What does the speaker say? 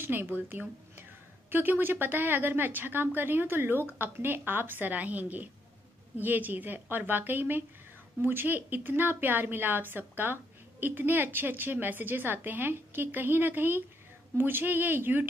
नहीं बोलती हूँ, क्योंकि मुझे पता है अगर मैं अच्छा काम कर रही हूँ तो लोग अपने आप सराहेंगे, ये चीज़ है। और वाकई में मुझे इतना प्यार मिला आप सबका, इतने अच्छे अच्छे मैसेजेस आते हैं कि कहीं ना कहीं मुझे ये।